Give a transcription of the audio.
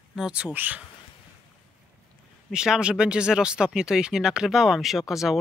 No cóż. Myślałam, że będzie 0 stopni, to ich nie nakrywałam. Się okazało,